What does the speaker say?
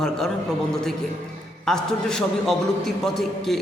কারণ প্রবন্ধ থেকে। আশ্চর্য সবই অবলুপ্তির পথে কে?